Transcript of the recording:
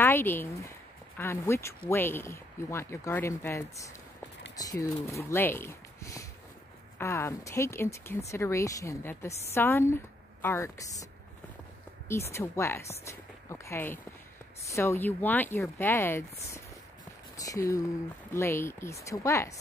Deciding on which way you want your garden beds to lay, take into consideration that the sun arcs east to west, okay? So you want your beds to lay east to west.